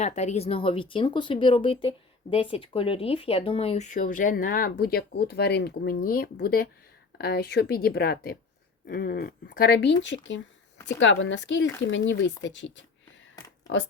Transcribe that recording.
Різного відтінку собі робити. 10 кольорів. Я думаю, що вже на будь-яку тваринку мені буде що підібрати. Карабінчики. Цікаво, наскільки мені вистачить.